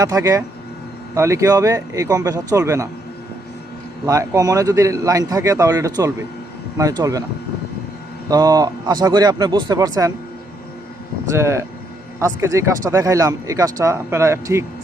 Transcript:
থাকে তাহলে কী হবে, এই কম্প্রেসার চলবে না। কমনে যদি লাইন থাকে তাহলে এটা চলবে, মানে চলবে না। তো আশা করি আপনি বুঝতে পারছেন যে আজকে যে কাজটা দেখাইলাম এই কাজটা আপনারা ঠিক।